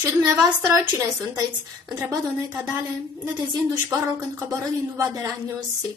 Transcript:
Și dumneavoastră cine sunteți?" Întrebă Donetta Dale, netezindu-și părul când coborâ din duba de la New Six.